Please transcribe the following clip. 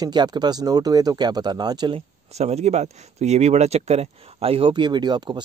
के आपके पास नोट हुए तो क्या पता ना चलें, समझ गई बात। तो ये भी बड़ा चक्कर है। I hope ये वीडियो आपको पसंद।